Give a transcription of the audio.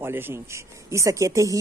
Olha, gente, isso aqui é terrível.